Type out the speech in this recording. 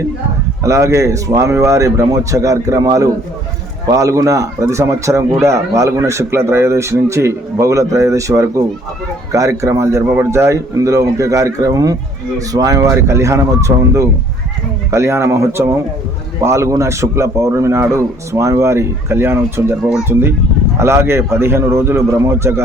అలాగే స్వామివారి బ్రహ్మోత్సవ కార్యక్రమాలు పాల్గొన ప్రతి సంవత్సరం కూడా పాల్గొన శుక్ల త్రయోదశి నుంచి బహుళ త్రయోదశి వరకు కార్యక్రమాలు జరపబడతాయి. ఇందులో ముఖ్య కార్యక్రమం స్వామివారి కళ్యాణ మహోత్సవం పాల్గొన శుక్ల పౌర్ణమి నాడు స్వామివారి కళ్యాణోత్సవం జరపబడుతుంది. అలాగే 15 రోజులు బ్రహ్మోత్సవ.